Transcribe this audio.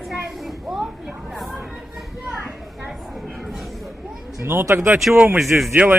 Облик там. Ну тогда чего мы здесь делаем?